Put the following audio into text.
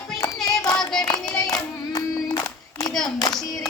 പിന്നെ ഭാർഗവി നിലയം ഇതം ബഷീർ.